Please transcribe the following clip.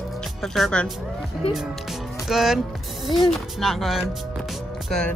But they're good. Yeah. Good. Not good. Good.